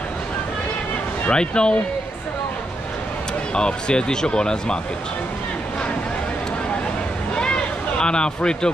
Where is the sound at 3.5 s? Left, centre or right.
Centre.